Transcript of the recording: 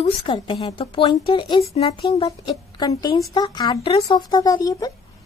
Use करते हैं तो pointer is nothing but it contains the address of the variable.